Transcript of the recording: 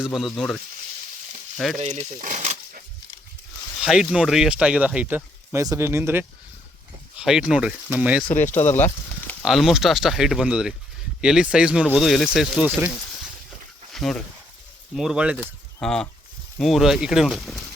ಬಂದದ್ದು ನೋಡ್ರಿ. Right. Height ನೋಡ್ರಿ, ಎಷ್ಟಾಗಿದೆ ಹೈಟ್. ಮೈಸೂರಲ್ಲಿ ನಿಂದ್ರಿ, ಹೈಟ್ ನೋಡ್ರಿ. ನಮ್ಮ ಮೈಸೂರು ಎಷ್ಟು ಅದಲ್ಲ, ಆಲ್ಮೋಸ್ಟ್ ಅಷ್ಟು ಹೈಟ್ ಬಂದದ್ರಿ. ಎಲಿ ಸೈಜ್ ನೋಡ್ಬೋದು. ಎಲಿ ಸೈಜ್ ತೋರಿಸ್ರಿ ನೋಡ್ರಿ. ಮೂರು ಬಳ್ಳಿದೆ ಸರ್. ಹಾಂ, ಮೂರು. ಈ ಕಡೆ ನೋಡ್ರಿ.